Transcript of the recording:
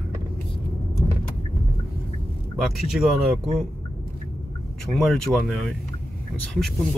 막히지가 않아갖고 정말 일찍 왔네요. 30분.